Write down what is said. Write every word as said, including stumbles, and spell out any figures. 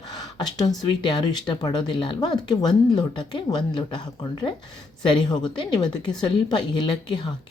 ಅಷ್ಟೊಂದು ಸ್ವೀಟ್ ಯಾರೂ ಇಷ್ಟಪಡೋದಿಲ್ಲ ಅಲ್ವಾ? ಅದಕ್ಕೆ ಒಂದು ಲೋಟಕ್ಕೆ ಒಂದು ಲೋಟ ಹಾಕ್ಕೊಂಡ್ರೆ ಸರಿ ಹೋಗುತ್ತೆ. ನೀವು ಅದಕ್ಕೆ ಸ್ವಲ್ಪ ಏಲಕ್ಕಿ ಹಾಕಿ.